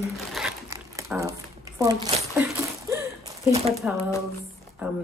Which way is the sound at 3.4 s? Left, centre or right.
Centre.